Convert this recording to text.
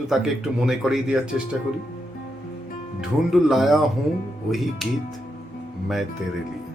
তাকে একটু মনে করিয়ে দেওয়ার চেষ্টা করি। ढूंढ लाया हूँ वही गीत मैं तेरे लिए।